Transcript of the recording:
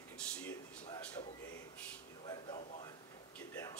You can see it in these last couple games, you know, at Belmont, get down.